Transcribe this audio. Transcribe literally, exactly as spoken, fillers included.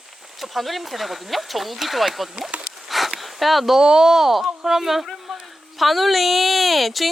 저 반올림 세대거든요? 저 우기 좋아했거든요? 야, 너 그러면 반올림 주인.